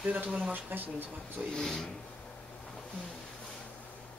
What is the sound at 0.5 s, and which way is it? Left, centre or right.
Speech, right.